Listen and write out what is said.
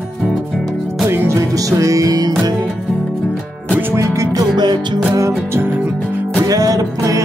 Things ain't the same, babe. Wish we could go back to island time. We had a plan.